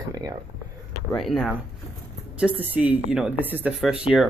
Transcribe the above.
Coming out right now, just to see, you know, this is the first year.